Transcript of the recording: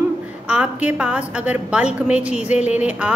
आपके पास अगर बल्क में चीज़ें लेने आ